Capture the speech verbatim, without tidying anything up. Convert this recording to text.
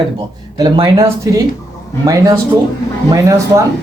দিব। তাহলে minus three minus two minus one।